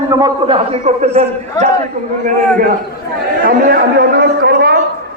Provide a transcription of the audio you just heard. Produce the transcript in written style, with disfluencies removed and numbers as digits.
মক্তবে হাসিল করতেছেন, জাতি কোনদিন মেনে নেবে না। আমি অনুরোধ করব।